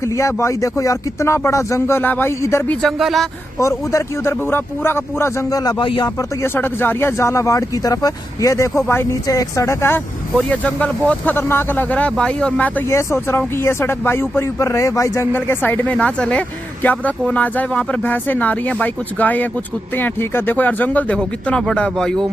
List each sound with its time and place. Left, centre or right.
0.0 s speech: left; by 2.9 s centre
3.0 s a man's voice: centre
3.5 s speech: left
5.5 s speech: left
5.8 s speech: left
6.4 s speech: left
9.3 s speech: left
10.5 s speech: centre
12.9 s speech: left
15.3 s speech: left; by 22.2 s centre